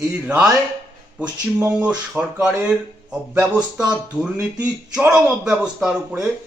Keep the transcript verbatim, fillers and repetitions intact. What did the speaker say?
এই রায় পশ্চিমবঙ্গ সরকারের অব্যবস্থা, দুর্নীতি, চরম অব্যবস্থার উপরে।